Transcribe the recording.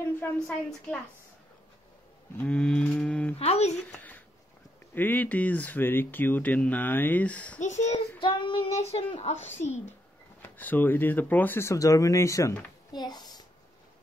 From science class. How is it? It is very cute and nice. This is germination of seed. So it is the process of germination. Yes.